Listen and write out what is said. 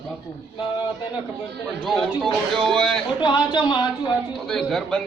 બાપુ. માં તને ખબર. પણ જો ઓટો ઉડ્યો હોય ફોટો હાચો માં, હાચું હાચું. તો એ ઘર બંધ.